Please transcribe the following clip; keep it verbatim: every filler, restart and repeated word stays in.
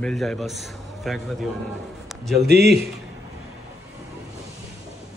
मिल जाए बस, फेंक ना दियो इन्होंने जल्दी।